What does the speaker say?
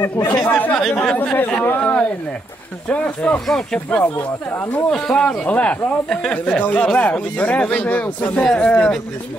Файне. Ще хто хоче пробувати? А ну, староста, Олег. Пробуєте? Олег, бере собі, вкуси.